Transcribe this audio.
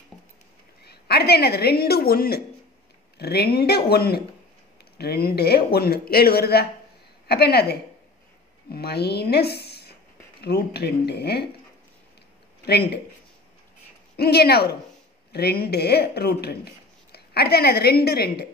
அடுத்து என்னது? 2 1 2 1 2 1 7 வருதா? அப்போ என்னது? Minus root 2 2. இங்கே என்ன வரும்? 2 ரூட் 2. அடுத்து என்னது? 2 2.